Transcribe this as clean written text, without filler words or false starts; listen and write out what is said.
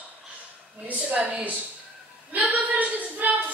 Μίλησε κανείς. Βλέπω έφερες και τους μπράβους.